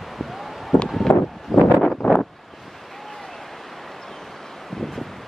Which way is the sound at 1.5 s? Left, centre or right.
Centre.